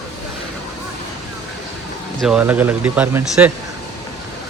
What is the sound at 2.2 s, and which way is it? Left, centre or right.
Speech, centre.